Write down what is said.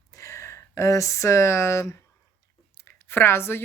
З фразою.